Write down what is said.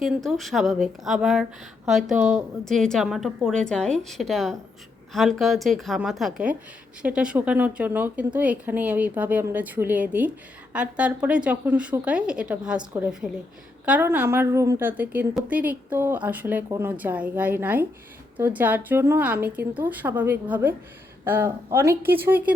কিন্তু স্বাভাবিক। আবার হয়তো যে জামাটা পরে যায় সেটা হালকা যে ঘামা থাকে সেটা শুকানোর জন্য কিন্তু এখানে এইভাবে আমরা ঝুলিয়ে দিই। আর তারপরে যখন শুকাই এটা ভাঁজ করে ফেলি, কারণ আমার রুমটাতে কিন্তু অতিরিক্ত আসলে কোনো জায়গায় নাই। তো যার জন্য আমি কিন্তু স্বাভাবিকভাবে অনেক কিছুই।